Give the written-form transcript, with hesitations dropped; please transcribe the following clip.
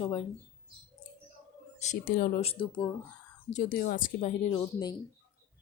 সবাই? শীতের অলস দুপুর, যদিও আজকে বাইরে রোদ নেই।